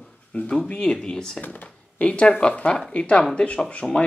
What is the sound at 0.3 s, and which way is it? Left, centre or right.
Speech, left.